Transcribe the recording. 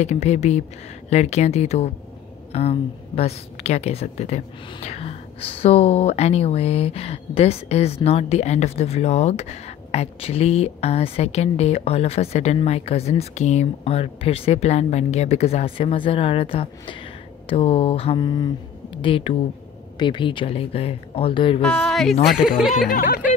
लेकिन फिर भी लड़कियां थी तो बस क्या कह सकते थे। So anyway, this is not the end of the vlog. Actually second day all of a sudden my cousins came और फिर से प्लान बन गया because Asim Azhar आ रहा था, तो हम डे 2 पे भी चले गए, although it was not at all planned.